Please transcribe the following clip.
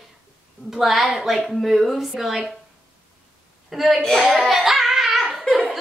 Blah, and it like moves. Go like, and they like play with it. Ah!